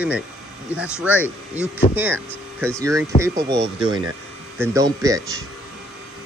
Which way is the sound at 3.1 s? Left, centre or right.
Left.